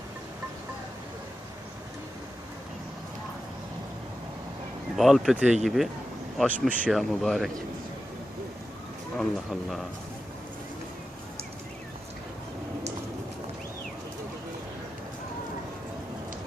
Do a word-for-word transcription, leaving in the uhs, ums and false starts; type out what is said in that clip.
Bal peteği gibi açmış ya mübarek. Allah Allah.